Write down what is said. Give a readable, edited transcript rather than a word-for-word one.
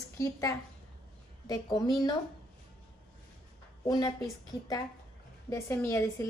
Pizquita de comino, una pizquita de semilla de cilantro.